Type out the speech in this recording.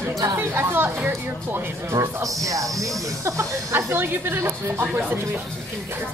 I feel like you're cool handed yourself. Yeah. I feel like you've been in awkward situations you can get yourself.